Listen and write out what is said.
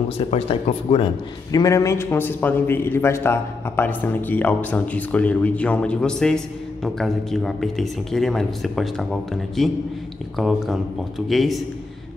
Você pode estar aí configurando. Primeiramente, como vocês podem ver, ele vai estar aparecendo aqui a opção de escolher o idioma de vocês. No caso aqui eu apertei sem querer, mas você pode estar voltando aqui e colocando português.